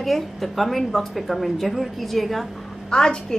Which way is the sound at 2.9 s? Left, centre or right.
Centre.